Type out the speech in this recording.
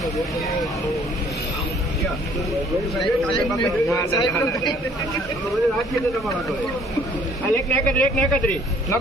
1 ને 31, 1 ને 31.